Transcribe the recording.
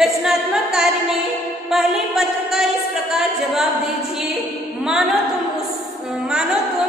रचनात्मक कार्य में पहले पत्र का इस प्रकार जवाब दीजिए, मानो तुम।